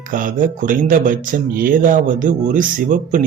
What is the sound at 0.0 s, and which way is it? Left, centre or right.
Speech, right.